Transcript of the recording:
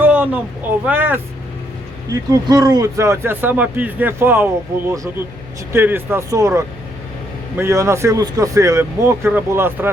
Льоном, овес і кукурудза. Оце саме пізнє ФАО було, що тут 440. Ми його на силу скосили. Мокра була страшна.